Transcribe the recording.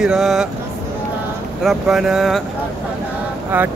ربنا.